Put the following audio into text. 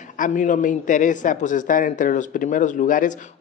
A mí no me interesa pues estar entre los primeros lugares.